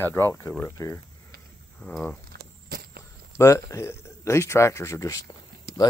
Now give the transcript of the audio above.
Hydraulic cover up here. But these tractors are just,